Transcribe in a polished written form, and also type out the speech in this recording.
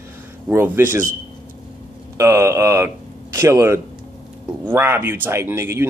Real vicious, killer, rob you type nigga. You